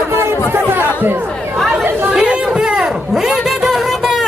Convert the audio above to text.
Маємо сказати. Кібер, вийди до громади!